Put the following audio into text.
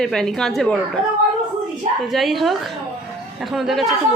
পাইনি, কাঁচে বড়টা। তো যাই হোক, এখন ওদের কাছে একটু।